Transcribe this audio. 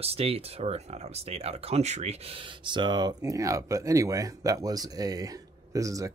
State, or not out of state, out of country. So yeah, but anyway, this is a